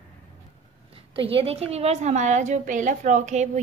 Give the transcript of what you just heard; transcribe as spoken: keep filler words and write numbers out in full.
तो ये देखिए व्यूअर्स, हमारा जो पहला फ़्रॉक है वो।